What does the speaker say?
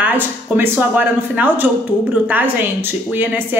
Começou agora no final de outubro, tá, gente? O INSS